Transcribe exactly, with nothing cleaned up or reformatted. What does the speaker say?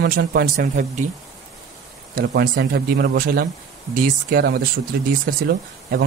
সমান point seven five D. তাহলে point seven five D আমরা বসাইলাম। ডি স্কোয়ার আমাদের সূত্রে ডি স্কোয়ার ছিল এবং।